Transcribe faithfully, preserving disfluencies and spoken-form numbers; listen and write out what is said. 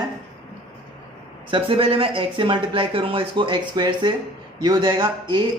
सबसे पहले मैं x से मल्टीप्लाई करूंगा इसको x square से, ये हो जाएगा a।